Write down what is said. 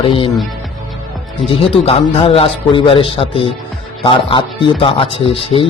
করেন। যেহেতু গান্ধার রাজ পরিবারের সাথে তার আত্মীয়তা আছে, সেই